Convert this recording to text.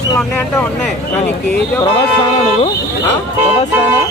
ఉన్నాయంటే ఉన్నాయి, కానీ కేజీఎఫ్. ప్రభాస్ ఫ్యానా నువ్వు? ప్రభాస్ ఫ్యానా?